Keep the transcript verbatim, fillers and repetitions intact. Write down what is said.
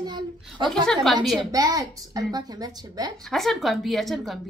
Okay, acha nikwambie. Chebet. Alikuwa akiambia Chebet. Acha nikwambie, acha nikwambie.